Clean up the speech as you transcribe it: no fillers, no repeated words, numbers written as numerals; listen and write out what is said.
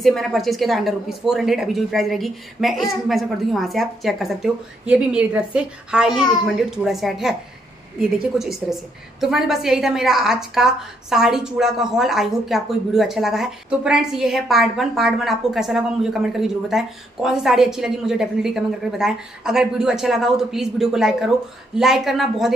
इसे मैंने परचेज किया था अंडर ₹400। अभी जो भी प्राइस रहेगी मैं स्क्रीन मेंशन कर दूंगी, वहाँ से आप चेक कर सकते हो। ये भी मेरी तरफ से हाईली रिकमेंडेड चूड़ा सेट है। ये देखिए कुछ इस तरह से। तो फ्रेंड्स बस यही था मेरा आज का साड़ी चूड़ा का hall. I hope कि आपको ये वीडियो अच्छा लगा है। तो फ्रेंड्स ये है पार्ट 1। पार्ट 1 आपको कैसा लगा मुझे कमेंट करके जरूर बताएं। कौन सी साड़ी अच्छी लगी मुझे डेफिनेटली कमेंट करके बताएं। अगर वीडियो अच्छा लगा हो तो प्लीज़ वीडियो को लाइक करो। लाइक करना बहुत।